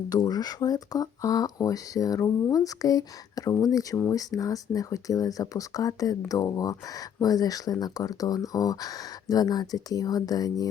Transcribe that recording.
Дуже швидко, а ось румунський, румуни чомусь нас не хотіли запускати довго. Ми зайшли на кордон о 12 годині.